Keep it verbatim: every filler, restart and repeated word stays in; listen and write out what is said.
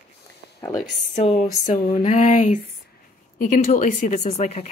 That looks so, so nice. You can totally see this is like a